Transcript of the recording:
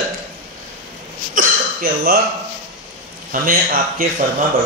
कि अल्लाह हमें आपके फरमा।